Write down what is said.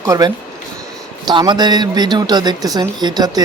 করবেন। তো আমাদের এই ভিডিওটা দেখতেছেন, এটাতে।